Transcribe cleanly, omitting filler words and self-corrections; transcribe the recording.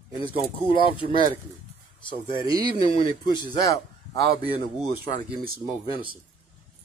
And it's going to cool off dramatically. So that evening when it pushes out, I'll be in the woods trying to get me some more venison.